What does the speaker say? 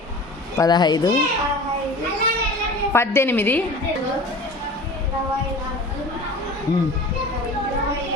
15, 18.